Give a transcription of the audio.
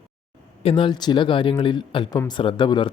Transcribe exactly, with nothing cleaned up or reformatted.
എന്നാൽ ചില കാര്യങ്ങളിൽ അല്പം ശ്രദ്ധ പുലർത്തി.